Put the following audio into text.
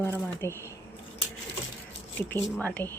મારા માટે, ટિફિન માટે.